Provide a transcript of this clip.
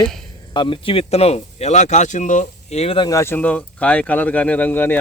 ఆ మిర్చి విత్తనం ఎలా కాసిందో, ఏ విధంగా కాసిందో, కాయ కలర్ కానీ రంగు కానీ.